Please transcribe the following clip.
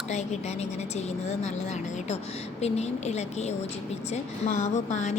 ആയി കിട്ടാൻ ഇങ്ങനെ ചെയ്യുന്നത് നല്ലതാണ് കേട്ടോ. പിന്നെയും ഇളക്കി യോജിപ്പിച്ച് മാവ് പാനി.